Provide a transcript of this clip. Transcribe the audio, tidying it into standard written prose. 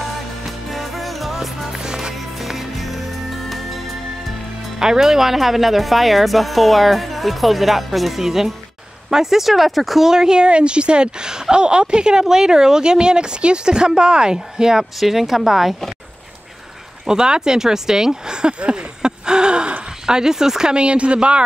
I really want to have another fire before we close it up for the season. My sister left her cooler here and she said, oh, I'll pick it up later. It will give me an excuse to come by. Yep, she didn't come by. Well, that's interesting. I just was coming into the bar.